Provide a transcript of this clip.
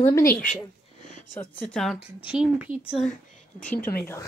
Elimination. So it's down to Team Pizza and Team Tomato.